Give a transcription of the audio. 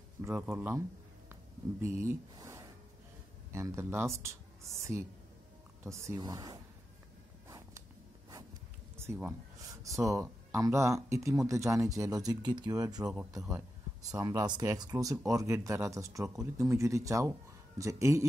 Draw করলাম B and the last C, তো C1, C1। So আমরা ইতিমধ্যে জানি যে লজিক গেট কীভাবে ড্র করতে হয়। সো আমরা আজকে exclusive or gate দ্বারা জাস্ট ড্র করি। তুমি যদি চাও যে এই